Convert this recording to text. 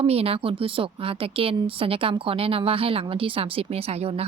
มีนะคนพฤษภนะคะแต่เกณฑ์ศัลยกรรมขอแนะนำว่าให้หลังวันที่ 30 เมษายนนะคะ